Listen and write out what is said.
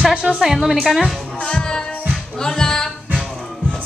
Muchachos allá en Dominicana. Hi. Hola.